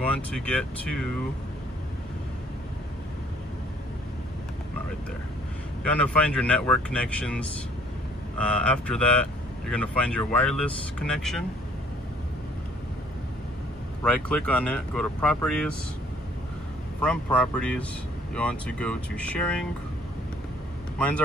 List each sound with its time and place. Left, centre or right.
0.0 s speech: centre
5.9 s speech: centre
14.0 s speech: centre
17.0 s speech: centre